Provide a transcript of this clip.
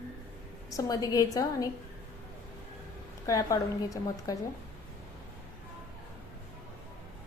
असं मध्ये घ्यायचं आणि कळ्या पाडून घ्यायच्या मोदकाच्या.